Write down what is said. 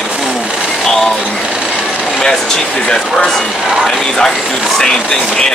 Who Master Chief is as a person, that means I can do the same thing with